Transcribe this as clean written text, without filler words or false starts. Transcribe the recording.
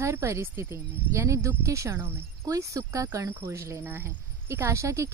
हर परिस्थिति में यानी दुख के क्षणों में कोई सुख का कण खोज लेना है, एक आशा की।